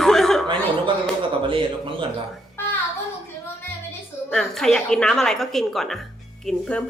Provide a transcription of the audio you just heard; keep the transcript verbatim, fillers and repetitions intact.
ไม่หนูนึกว่าจะลูกสตรอเบอรี่ลูกมันเหมือนกัน เปล่าก็หนูคิดว่าแม่ไม่ได้ซื้อมา อ่ะใครอยากกินน้ำอะไรก็กินก่อนนะกินเพิ่ม